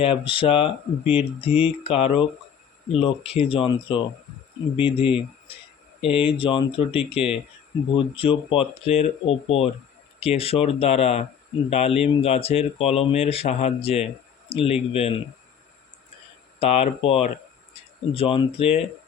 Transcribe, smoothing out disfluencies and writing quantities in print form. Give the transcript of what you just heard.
ব্যবসা বৃদ্ধিকারক লক্ষ্মী যন্ত্র। বিধি: এই যন্ত্রটিকে ভূর্জপত্রের ওপর কেশর দ্বারা ডালিম গাছের কলমের সাহায্যে লিখবেন। তারপর যন্ত্রে।